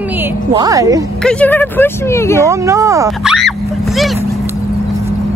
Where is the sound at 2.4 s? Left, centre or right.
Centre.